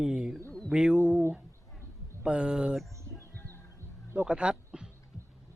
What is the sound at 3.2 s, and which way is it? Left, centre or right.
Music, left.